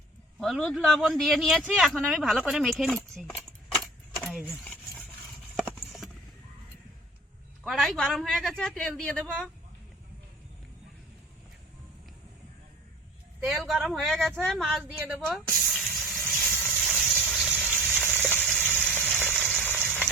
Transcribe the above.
হলুদ লবণ দিয়ে নিয়েছি, এখন আমি ভালো করে মেখে নিচ্ছি। এই যে কড়াই গরম হয়ে গেছে, তেল দিয়ে দেব। তেল গরম হয়ে গেছে, মাছ দিয়ে দেব।